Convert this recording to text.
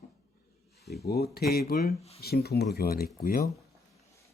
그리고 테이블 신품으로 교환했고요.